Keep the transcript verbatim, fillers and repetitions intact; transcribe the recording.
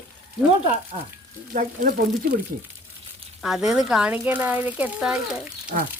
ഇങ്ങോട്ടാ. ആ, ഇതാ, ഇങ്ങനെ പൊന്തിച്ച് പിടിക്ക്. അതേന്ന് കാണിക്കാൻ അതിലേക്ക് എത്തായിട്ട്. ആ.